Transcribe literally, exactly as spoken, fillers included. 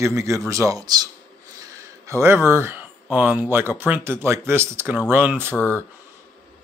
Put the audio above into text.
Give me good results. However, on like a print that like this that's gonna run for